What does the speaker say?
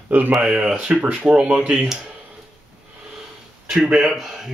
This is my Super Squirrel Monkey tube amp.